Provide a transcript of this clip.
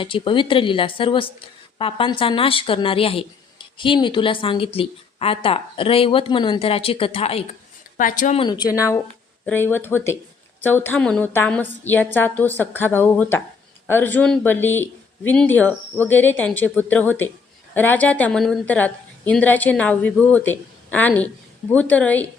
पवित्र लीला सर्व पापांचा नाश करणारी आहे. ही मी तुला सांगितली. आता रैवत मन्वंतराची कथा ऐक. पाचव्या मनूचे नाव रैवत होते. चौथा मनू तामस याचा तो सख्खा भाऊ होता. अर्जुन, बली, विंध्य वगैरे त्यांचे पुत्र होते. राजा, त्या मन्वंतरात इंद्राचे नाव विभू होते आणि भूतरय.